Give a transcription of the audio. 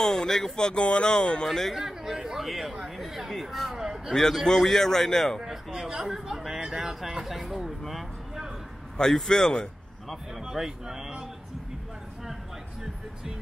On, nigga? Fuck going on, my nigga? Yeah, in this bitch. Where we at right now? STL Crucible, man, downtown St. Louis, man. How you feeling? Man, I'm feeling great, man.